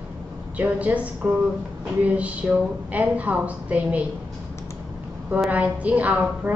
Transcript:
Judges group will show and house they made. But I think our